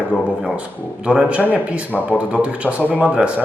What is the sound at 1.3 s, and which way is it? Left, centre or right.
A man's voice, right.